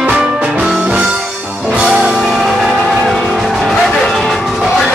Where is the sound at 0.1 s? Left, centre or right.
Centre.